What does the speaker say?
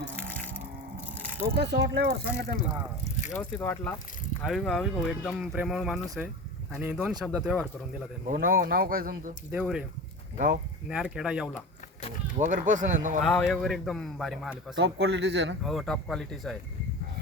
भाऊ, कसं वाटलं यावर सांगा त्यांना. हा, व्यवस्थित वाटला. आवी भाऊ एकदम प्रेमळ माणूस आहे आणि दोन शब्दात व्यवहार करून दिला त्यांनी. भाऊ, नाव काय तुमचं? देवरे. गाव? न्यारखेडा, येवला. वगैरे पसंत आहे ना? हा, व्यवहार एकदम भारी माल आहे. टॉप क्वालिटीचे आहे ना? हो, टॉप क्वालिटीचा आहे.